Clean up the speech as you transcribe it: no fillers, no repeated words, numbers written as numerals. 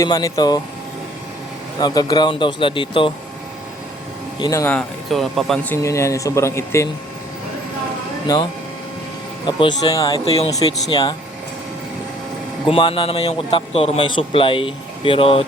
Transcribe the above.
Nito, nagaground daw sila dito. Yun na nga, ito, napapansin nyo niyan, yung sobrang itim, no? Tapos yun nga, ito yung switch niya. Gumana naman yung contactor, may supply, pero